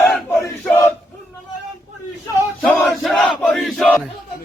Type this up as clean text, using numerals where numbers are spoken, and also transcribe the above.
পরিষদ, সবার সেরা পরিষদ।